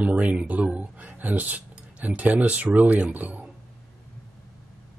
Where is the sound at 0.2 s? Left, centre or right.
Right.